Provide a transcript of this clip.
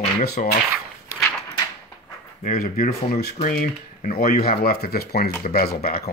Pulling this off. There's a beautiful new screen, and all you have left at this point is the bezel back